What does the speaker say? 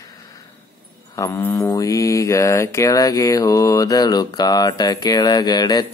ಅಮ್ಮು ಈಗ ಕೆಳಗೆ ಹೋದಳು, ಕಾಟ ಕೆಳಗಡೆ.